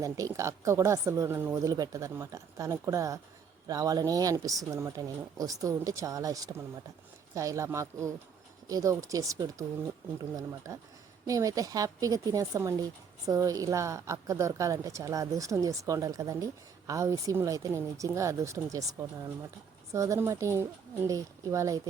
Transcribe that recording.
అంటే ఇంకా అక్క కూడా అసలు నన్ను వదిలిపెట్టదనమాట. తనకు కూడా రావాలనే అనిపిస్తుంది అనమాట. నేను వస్తూ ఉంటే చాలా ఇష్టం అనమాట. ఇంకా ఇలా మాకు ఏదో ఒకటి చేసి పెడుతూ ఉంటుందన్నమాట. మేమైతే హ్యాపీగా తినేస్తామండి. సో ఇలా అక్క దొరకాలంటే చాలా అదృష్టం చేసుకోండాలి కదండి. ఆ విషయంలో అయితే నేను నిజంగా అదృష్టం చేసుకున్నాను అనమాట. సో అదనమాట అండి ఇవాళ అయితే.